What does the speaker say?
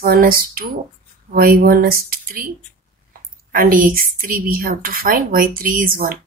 1 is 2, y1 is 3 and x3 we have to find, y3 is 1.